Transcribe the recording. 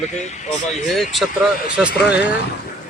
की बाबा हे शस्त्र हे.